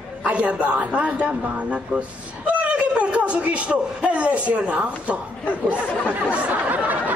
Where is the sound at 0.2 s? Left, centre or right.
Right.